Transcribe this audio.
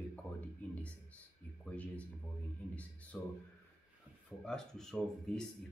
Called indices, equations involving indices. So for us to solve this